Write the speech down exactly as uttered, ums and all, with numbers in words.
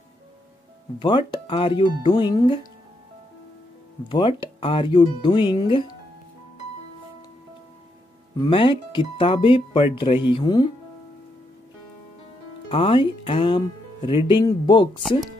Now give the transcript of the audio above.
What are you doing? What are you doing? मैं किताबें पढ़ रही हूँ। I am reading books.